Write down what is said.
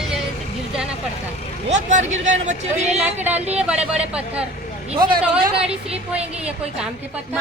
गिर जाना पड़ता। बहुत बार गिर गए ना बच्चे भी। तो ये लाके डाल दिए बड़े बड़े पत्थर, इससे तो और गाड़ी स्लिप होएंगी। ये कोई काम के पत्थर?